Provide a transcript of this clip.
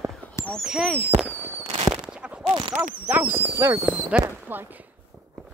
Okay. Oh, that was a flare gun over there. Like.